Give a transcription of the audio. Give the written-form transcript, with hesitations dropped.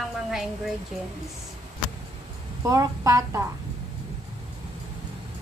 Ang mga ingredients. Pork pata.